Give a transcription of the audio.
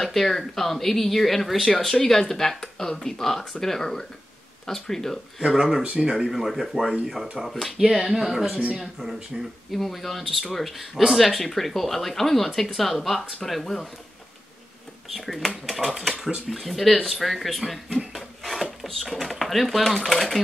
Like their 80-year anniversary. I'll show you guys the back of the box. Look at that artwork. That's pretty dope. Yeah, but I've never seen that, even like FYE Hot Topic. Yeah, no, I haven't seen it. I've never seen it. Even when we go into stores. Wow. This is actually pretty cool. I don't even want to take this out of the box, but I will. It's pretty neat. The box is crispy too. It is. It's very crispy. It's cool. I didn't plan on collecting.